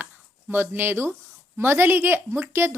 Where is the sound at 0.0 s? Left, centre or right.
Right.